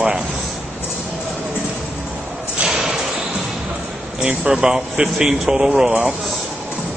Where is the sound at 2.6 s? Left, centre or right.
Centre.